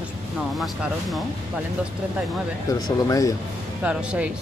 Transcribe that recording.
No, más caros no. Valen 2,39. Pero solo media. Claro, 6.